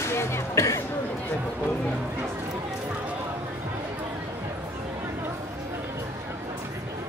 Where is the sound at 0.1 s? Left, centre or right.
Left.